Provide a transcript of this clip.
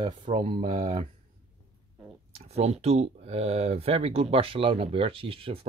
From two very good Barcelona birds. He's